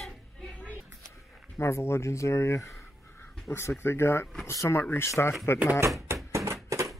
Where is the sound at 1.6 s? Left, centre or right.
Left.